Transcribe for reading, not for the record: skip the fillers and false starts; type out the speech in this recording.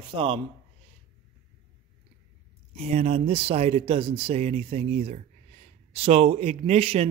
Thumb. And on this side, it doesn't say anything either. So ignition.